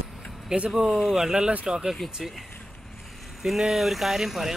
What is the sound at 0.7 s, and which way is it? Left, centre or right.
Speech, centre.